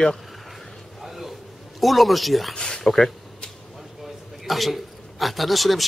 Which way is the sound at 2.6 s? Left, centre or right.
Centre.